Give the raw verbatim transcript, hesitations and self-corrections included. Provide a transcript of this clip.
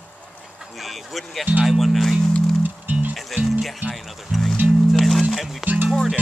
We wouldn't get high one night, and then we'd get high another night, and, and we'd record.